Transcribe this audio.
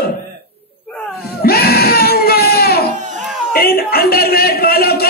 मैं आऊंगा। इन अंडरवेट वालों को।